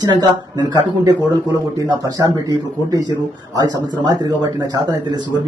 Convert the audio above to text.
ఇచ్చినాక నేను కట్టుకుంటే కోడలు కూలగొట్టి నా పరిశాన్ పెట్టి ఇప్పుడు కోర్టు వేసారు. 5 సంవత్సరమా తిరగబట్టి నా చేతనైతే షుగర్.